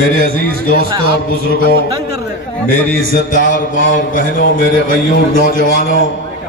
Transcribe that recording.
मेरे अजीज दोस्तों और बुजुर्गों, मेरी इज्जतदार माँ और बहनों, मेरे गयूर नौजवानों,